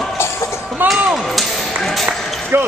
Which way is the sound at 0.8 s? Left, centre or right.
Right.